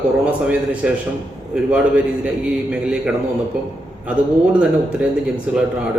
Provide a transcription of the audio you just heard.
Corona സമയത്തിന് ശേഷം ഒരുപാട് പേര് ഈ മേഖലയിലേക്ക് കടന്നു വന്നപ്പം അതുപോലെ തന്നെ ഉത്തരേന്ത്യൻ ജെൻസുകളായിട്ട് ആഡ്.